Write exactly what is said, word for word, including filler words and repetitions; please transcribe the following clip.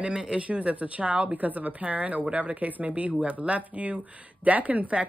Issues as a child because of a parent or whatever the case may be who have left you. That can factor.